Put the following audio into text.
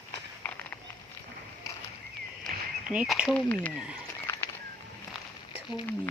อันนี้ทูเมีย ทูเมี